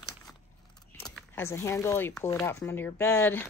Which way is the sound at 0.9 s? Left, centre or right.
Centre.